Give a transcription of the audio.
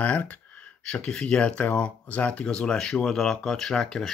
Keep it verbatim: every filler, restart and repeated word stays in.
Mark, és aki figyelte az átigazolási oldalakat, s rákeresett.